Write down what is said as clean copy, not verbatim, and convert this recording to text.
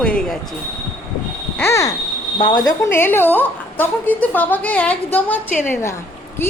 হয়ে গেছে। হ্যাঁ, বাবা যখন এলো তখন কিন্তু বাবাকে একদম আর চেনে না। কি।